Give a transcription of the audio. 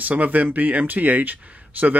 Some of them be MTH, so that